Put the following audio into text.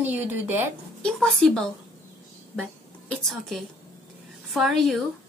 You do that? Impossible. But it's okay. For you,